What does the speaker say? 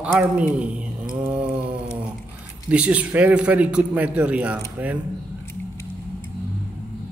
Army. Oh, this is very very good material, friend.